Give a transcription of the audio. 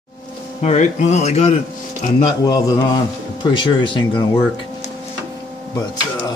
Alright, well, I got it. A nut welded on. I'm pretty sure this ain't gonna work. But